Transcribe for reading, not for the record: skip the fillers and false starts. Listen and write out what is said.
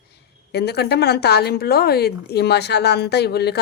ఎందుకంటే మనం తాలింపులో ఈ మసాలా అంతా ఈ ఉల్లికాయ.